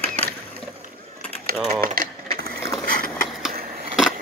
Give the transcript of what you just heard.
So.